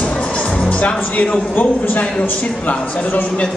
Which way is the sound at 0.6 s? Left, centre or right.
Left.